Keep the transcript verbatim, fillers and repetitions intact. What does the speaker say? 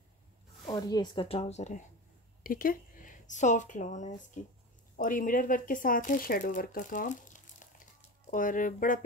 और ये इसका ट्राउज़र है, ठीक है। सॉफ्ट लॉन है इसकी और ये मिरर वर्क के साथ है, शेडो वर्क का काम और बड़ा।